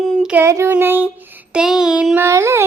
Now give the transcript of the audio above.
கருணை தேன்மலை.